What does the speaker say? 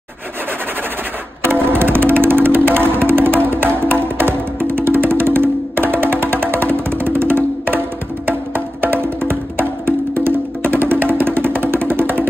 (no speech)